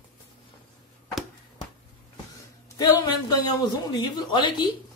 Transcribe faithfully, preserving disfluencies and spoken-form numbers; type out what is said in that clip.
Pelo menos ganhamos um livro. Olha aqui.